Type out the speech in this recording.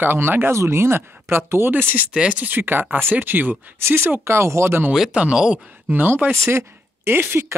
carro na gasolina para todos esses testes ficar assertivo. Se seu carro roda no etanol, não vai ser eficaz.